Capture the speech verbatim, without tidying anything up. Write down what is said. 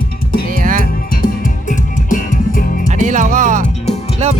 นี่ฮะ อันนี้เราก็เริ่ม